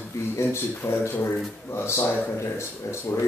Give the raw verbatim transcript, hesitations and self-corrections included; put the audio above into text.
Be into planetary uh, science, planetary exploration.